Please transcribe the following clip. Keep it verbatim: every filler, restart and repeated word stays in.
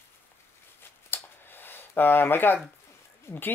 Um, I got.